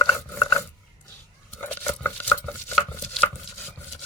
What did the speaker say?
(no speech)